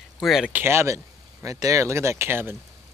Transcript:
We're at a cabin right there. Look at that cabin.